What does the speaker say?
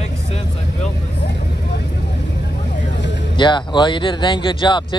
Makes sense. I built this. Yeah, well, you did a dang good job, too.